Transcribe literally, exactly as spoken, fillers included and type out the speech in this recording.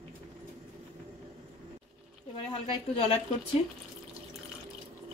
এবারে হালকা একটু জল অ্যাড করছি।